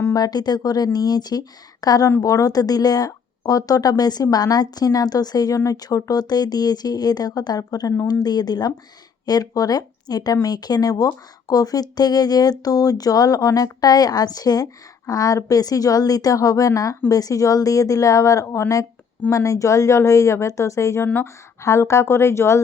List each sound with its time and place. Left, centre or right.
0.1 s speech: left